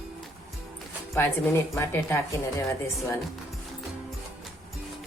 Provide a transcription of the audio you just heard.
5 minute માટે ઢાંકીને રહેવા દેશું આને.